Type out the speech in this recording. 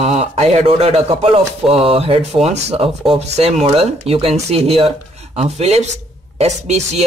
I had ordered a couple of headphones of same model. You can see here, Philips SBCL